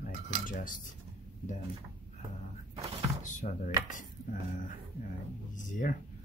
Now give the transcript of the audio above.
I could just then solder it easier.